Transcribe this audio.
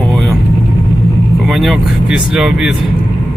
Куманьок після обід.